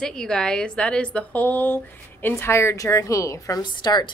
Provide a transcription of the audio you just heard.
It, you guys. That is the whole entire journey from start